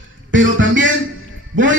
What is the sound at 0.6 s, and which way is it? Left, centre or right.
Speech, right.